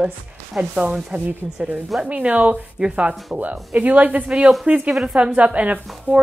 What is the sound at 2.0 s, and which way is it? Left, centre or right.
A woman's voice, right.